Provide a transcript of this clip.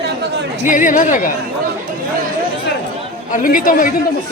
ನೀ ಅದೇನಾದ್ರಾಗ ಆ ಲುಂಗಿ ತೊಂಬ, ಇದನ್ನ ತೊಂಬ.